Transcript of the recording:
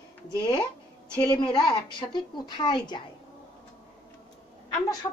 যে ছেলেমেয়েরা একসাথে কোথায় যায়। আমরা সব।